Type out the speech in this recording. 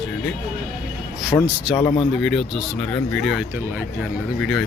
చేయండి. ఫ్రెండ్స్, చాలామంది వీడియో చూస్తున్నారు కానీ వీడియో అయితే లైక్ చేయలేదు. వీడియో.